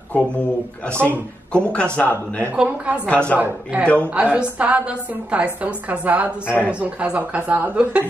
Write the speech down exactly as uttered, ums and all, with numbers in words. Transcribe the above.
Como, assim, como, como casado, né? Como casado. Casal. É. Então, ajustado assim, tá, estamos casados, é. Somos um casal casado.